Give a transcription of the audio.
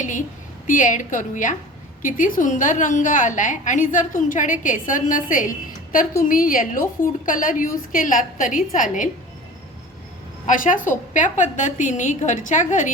ती ॲड करूया. किती सुंदर रंग आलाय. आणि जर तुमच्याकडे केसर नसेल तर तुम्ही yellow food colour use केलात तरी चालेल. अशा सोप्या पद्धतीने घरच्या घरी.